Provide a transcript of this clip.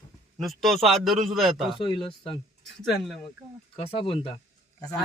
नुसतं असं हात धरून सुद्धा येता. कसो इलस सांग. चाललं मग. कसा बोलता?